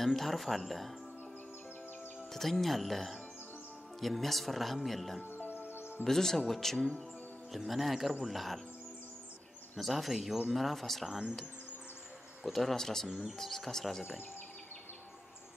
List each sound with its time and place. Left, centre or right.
0.0 s speech: centre
2.3 s speech: centre
5.2 s music: left
6.0 s speech: centre
9.8 s speech: centre
11.1 s speech: centre
12.5 s speech: centre